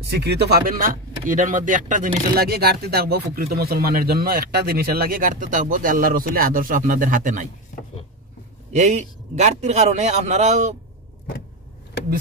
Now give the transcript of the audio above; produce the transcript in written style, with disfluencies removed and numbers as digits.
স্বীকৃত পাবেন না। এটার মধ্যে একটা জিনিসের লাগে ঘাটতি থাকবো প্রকৃত মুসলমানের জন্য, একটা জিনিসের লাগে ঘাটতি থাকবো যে আল্লাহ রসুলের আদর্শ আপনাদের হাতে নাই। এই ঘাটতির কারণে আপনারাও।